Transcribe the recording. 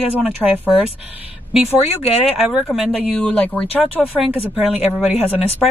Guys want to try it first. Before you get it, I would recommend that you like reach out to a friend, because apparently everybody has an espresso.